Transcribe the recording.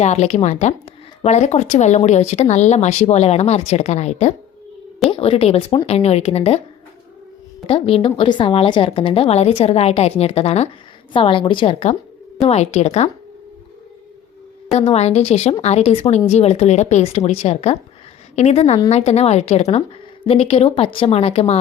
ജാറിലേക്ക് മാറ്റാം. വളരെ കുറച്ച് വെള്ളം കൂടി ഒഴിച്ചിട്ട് നല്ല മഷി പോലെ വേണം അരച്ചെടുക്കാനായിട്ട്. ഒരു ടേബിൾ സ്പൂൺ എണ്ണ ഒഴിക്കുന്നുണ്ട്. വീണ്ടും ഒരു സവാള ചേർക്കുന്നുണ്ട്. വളരെ ചെറുതായിട്ട് അരിഞ്ഞെടുത്തതാണ്. സവാളയും കൂടി ചേർക്കാം. ഒന്ന് വഴറ്റിയെടുക്കാം. ഒന്ന് വഴറ്റിയതിന് ശേഷം അര ടീസ്പൂൺ ഇഞ്ചി വെളുത്തുള്ളിയുടെ പേസ്റ്റും കൂടി ചേർക്കാം. ഇനി ഇത് നന്നായിട്ട് തന്നെ വഴറ്റിയെടുക്കണം. ഇതിന്റെയൊക്കെ ഒരു പച്ച മണമൊക്കെ.